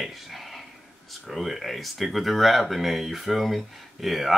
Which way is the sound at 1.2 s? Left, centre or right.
Centre.